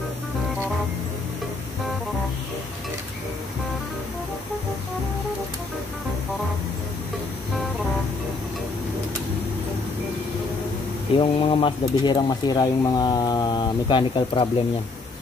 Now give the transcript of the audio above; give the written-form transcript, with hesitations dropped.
Yung mga Mazda, bihirang masira yung mga mechanical problem niya.